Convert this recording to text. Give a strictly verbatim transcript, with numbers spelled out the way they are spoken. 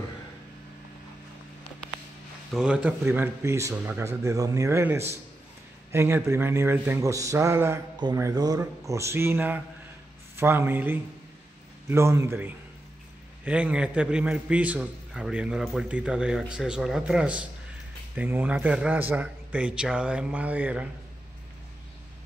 Todo esto es primer piso, la casa es de dos niveles. En el primer nivel tengo sala, comedor, cocina, family, laundry. En este primer piso, abriendo la puertita de acceso al atrás, tengo una terraza techada en madera.